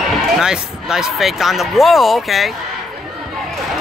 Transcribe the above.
Nice, nice fake on the, whoa, okay.